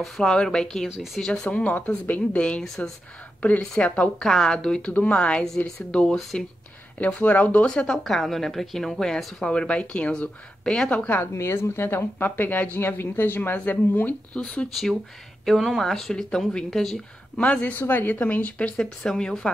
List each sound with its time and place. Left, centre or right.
0.0 s a woman's voice: centre
1.6 s speech: left
3.8 s speech: left
4.2 s a woman's voice: centre
7.2 s speech: left
7.6 s a woman's voice: centre
8.0 s a woman's voice: centre
11.3 s speech: left
12.3 s speech: left
14.4 s a woman's voice: centre
14.7 s a woman's voice: centre
17.4 s speech: left
17.7 s speech: left
18.8 s a woman's voice: centre